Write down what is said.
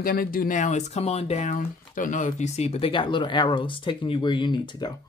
I'm going to do now is come on down. Don't know if you see, but they got little arrows taking you where you need to go.